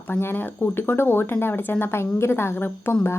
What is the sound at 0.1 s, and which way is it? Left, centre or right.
A woman's voice, left.